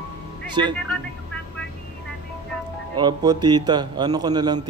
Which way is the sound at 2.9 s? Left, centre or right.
Centre.